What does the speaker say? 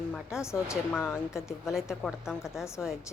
అనమాట. సో ఇంకా దివ్వలైతే కొడతాం కదా, సో ఎడ్జ్.